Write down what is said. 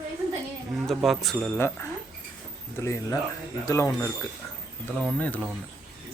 இந்த பாக்ஸில் இல்லை, இதுலேயும் இல்லை. இதில் ஒன்று இருக்குது, இதில் ஒன்று, இதில் ஒன்று.